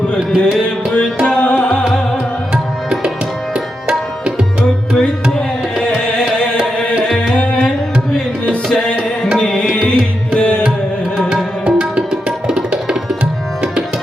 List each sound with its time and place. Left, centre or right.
0.2 s music: centre
0.9 s music: centre
6.3 s music: centre
7.3 s tabla: left
9.8 s music: centre
11.6 s music: centre